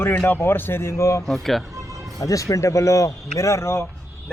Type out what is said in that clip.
Window, power steering. Adjustmentable mirror.